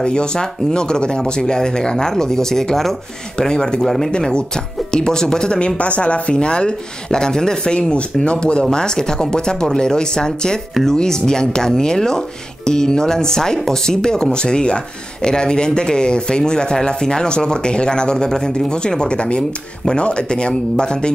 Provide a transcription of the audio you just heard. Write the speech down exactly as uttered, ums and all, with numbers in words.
Maravillosa, no creo que tenga posibilidades de ganar, lo digo así de claro, pero a mí particularmente me gusta. Y por supuesto también pasa a la final la canción de Famous, No Puedo Más, que está compuesta por Leroy Sánchez, Luis Biancaniello y Nolan Saip, o Sipe, o como se diga. Era evidente que Famous iba a estar en la final, no solo porque es el ganador de Operación Triunfo, sino porque también, bueno, tenía bastante